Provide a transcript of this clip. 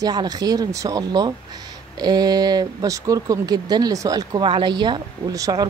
على خير ان شاء الله. بشكركم جدا لسؤالكم عليا ولشعوركم.